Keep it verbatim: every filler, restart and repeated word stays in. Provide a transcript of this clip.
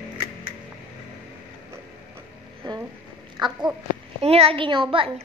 Hmm. Aku ini lagi nyoba nih.